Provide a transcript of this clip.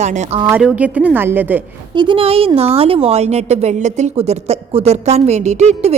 ആരോഗ്യത്തിന് നല്ലത്. ഇതിനായി 4 വാൾനട്ട് വെള്ളത്തിൽ കുതിർക്കാൻ വേണ്ടിയിട്ട് ഇട്ട്.